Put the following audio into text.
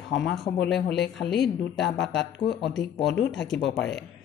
সমাস হ'বলৈ হ'লে খালি দুটা বা তাতকৈ অধিক পদো থাকিব পাৰে।